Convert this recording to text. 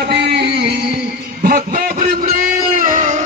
ভক্তবৃন্দ।